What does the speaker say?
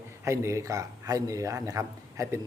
ให้เหนือกับให้เหนือนะครับ ให้เป็น